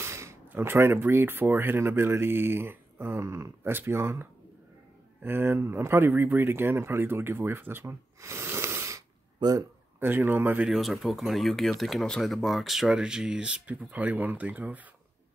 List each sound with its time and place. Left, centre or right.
0.0 s a sound: right
0.5 s speech: right
9.4 s speech: right
9.9 s speech: right
10.7 s speech: centre; by 14.9 s right